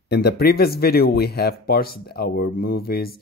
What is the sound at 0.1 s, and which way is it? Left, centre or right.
Speech, left.